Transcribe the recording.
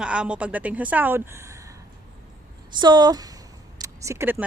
Amo pagdating sa sahod. So, secret na.